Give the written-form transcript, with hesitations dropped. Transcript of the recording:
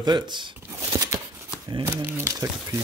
With it. And we'll take a peek.